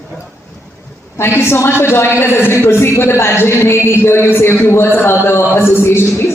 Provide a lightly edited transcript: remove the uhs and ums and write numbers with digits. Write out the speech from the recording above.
Thank you so much for joining us as we proceed with the pageant. May we hear you say a few words about the association, please?